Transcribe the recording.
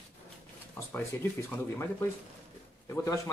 Nossa, parecia difícil quando eu vi, mas depois eu vou ter, eu acho,